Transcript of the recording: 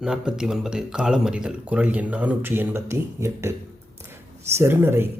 49. காலமறிதல். குறள் எண் 488. செருநரை.